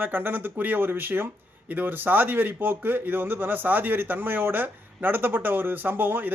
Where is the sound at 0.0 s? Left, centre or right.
Right.